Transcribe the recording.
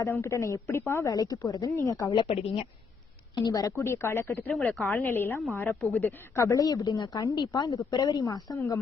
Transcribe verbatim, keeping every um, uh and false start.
கிட்ட நான் எப்படிப்பா வேலைக்கு போறதுன்னு நீங்க கவலைப்படுவீங்க. இனி வரக்கூடிய காலகட்டத்தில் உங்களை கால்நிலையெல்லாம் மாறப்போகுது. கவலையை விடுங்க. கண்டிப்பா இந்த பிப்ரவரி மாசம் உங்க